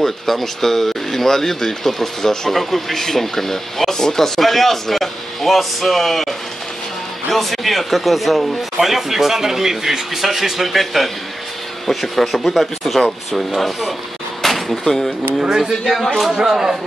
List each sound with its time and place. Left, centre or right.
0.0 s a man's voice: centre
14.4 s a sound: centre
14.9 s speech: centre
15.4 s speech: right